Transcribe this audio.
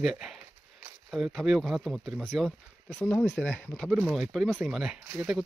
で食べようかなと思っておりますよ。で、そんな風にしてね、もう食べるものがいっぱいありますね、今ね。ありがたいこと。